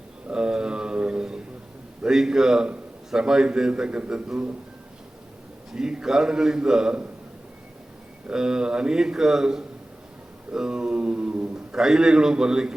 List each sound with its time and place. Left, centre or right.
0.3 s a sound: centre
2.0 s a man's voice: centre
5.7 s a man's voice: centre
8.3 s a man's voice: centre